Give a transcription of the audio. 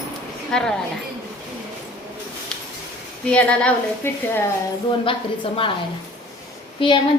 फराळाला. पियाला लावलंय पीठ दोन भाकरीचं मळायला. पिया.